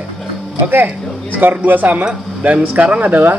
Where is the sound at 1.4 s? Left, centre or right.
Right.